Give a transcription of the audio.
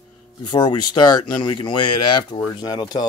before we start, and then we can weigh it afterwards, and that'll tell